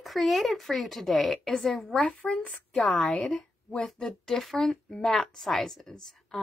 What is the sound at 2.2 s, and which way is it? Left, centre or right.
Speech, left.